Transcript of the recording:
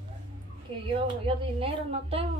Que yo dinero no tengo.